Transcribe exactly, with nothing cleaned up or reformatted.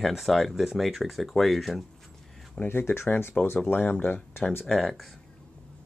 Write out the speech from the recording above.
Hand side of this matrix equation, when I take the transpose of lambda times x,